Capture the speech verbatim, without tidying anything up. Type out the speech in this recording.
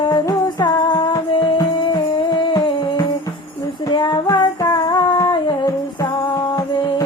रुसावे, दुसऱ्यावर काय रुसावे.